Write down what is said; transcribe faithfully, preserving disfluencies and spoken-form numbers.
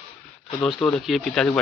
तो दोस्तों देखिए पिताजी।